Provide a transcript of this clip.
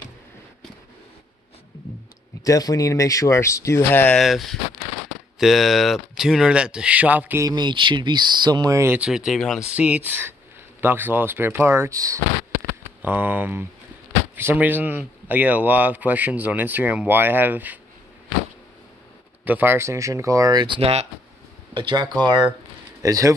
Definitely need to make sure I do have the tuner that the shop gave me. It should be somewhere. It's right there behind the seats. Box of all the spare parts. For some reason, I get a lot of questions on Instagram why I have the fire extinguisher in the car. It's not a track car. It's